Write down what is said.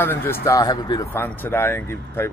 Than just have a bit of fun today and give people